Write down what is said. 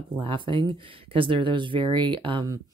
Laughing because they're those very